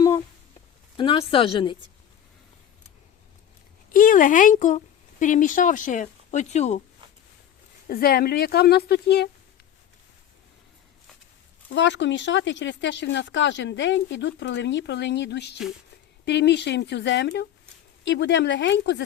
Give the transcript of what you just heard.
Наш саджанець. І легенько перемішавши оцю землю, яка в нас тут є, важко мішати через те, що в нас кожен день ідуть проливні дощі. Перемішуємо цю землю і будемо легенько.